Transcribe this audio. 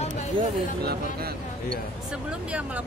Iya, dilaporkan. Iya. Sebelum dia melaporkan.